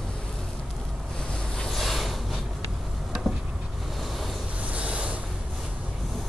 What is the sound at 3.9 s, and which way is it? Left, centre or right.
Waves, centre.